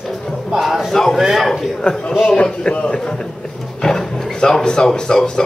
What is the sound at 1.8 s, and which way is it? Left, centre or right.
A man's voice, left.